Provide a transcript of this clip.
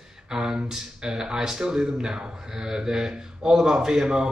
And I still do them now. They're all about VMO.